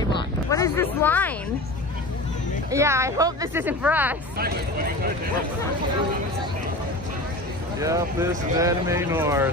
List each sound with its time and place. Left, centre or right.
0.0 s a sound: centre
2.7 s speech: centre
4.4 s speech: right
7.8 s speech: centre